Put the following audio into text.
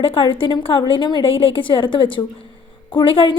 കഴുത്തിനും കവിളിനും ഇടയിലേക്ക് ചേർത്ത് വെച്ചു. കുളി കഴിഞ്ഞ്.